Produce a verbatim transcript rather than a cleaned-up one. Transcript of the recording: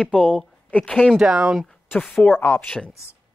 People, it came down to four options.